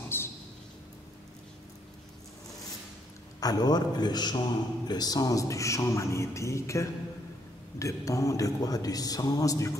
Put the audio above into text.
Alors, le sens du champ magnétique dépend de quoi? Du sens du